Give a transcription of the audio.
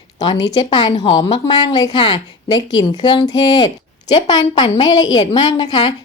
ตอนนี้เจ๊ปานหอมมากๆเลยค่ะ ได้กลิ่นเครื่องเทศ เจ๊ปานปั่นไม่ละเอียดมากนะคะ